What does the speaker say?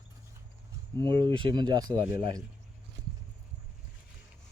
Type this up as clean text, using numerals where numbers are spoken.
मूळ विषय म्हणजे असं झालेला आहे.